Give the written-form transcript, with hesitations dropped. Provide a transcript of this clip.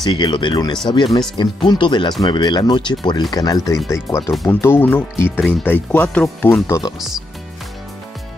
Síguelo de lunes a viernes en punto de las 9 de la noche por el canal 34.1 y 34.2.